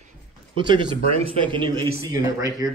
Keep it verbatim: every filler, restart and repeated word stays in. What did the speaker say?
Looks like there's a brand spanking new A C unit right here.